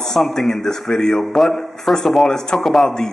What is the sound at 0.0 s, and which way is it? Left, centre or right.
A man's voice, centre.